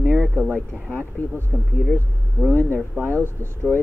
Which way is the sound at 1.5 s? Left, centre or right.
Centre.